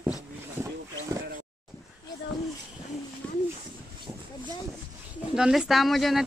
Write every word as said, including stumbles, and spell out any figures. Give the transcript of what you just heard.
Era un animal, ¿verdad? ¿Dónde estamos, Jonathan?